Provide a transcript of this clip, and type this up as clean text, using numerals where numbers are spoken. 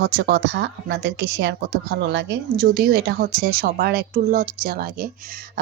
হচ্ছে কথা, আপনাদেরকে শেয়ার করতে ভালো লাগে। যদিও এটা হচ্ছে সবার একটু লজ্জা লাগে।